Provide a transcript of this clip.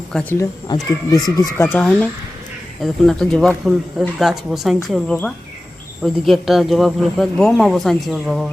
কাচলো, আজকে বেশি কিছু কাঁচা হয় না। এরকম একটা জবা ফুলের গাছ বসাইছে ওর বাবা, ওইদিকে একটা জবা ফুলের গাছ বৌমা বসাইছে ওর বাবা।